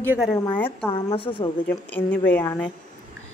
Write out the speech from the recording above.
ആരോഗ്യകരമായ താമസ സൗകര്യം എന്നിവയാണ്.